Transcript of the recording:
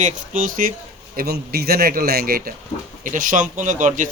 Exclusive এবং ডিজাইনের একটা লেহেঙ্গা এটা। এটা সম্পূর্ণ গর্জিয়াস।